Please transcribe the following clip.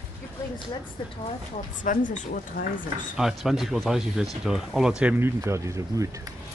Übrigens, letzte Talfahrt 20:30 Uhr. Ah, 20:30 Uhr letzte Tag. Alle 10 Minuten fährt die, so gut.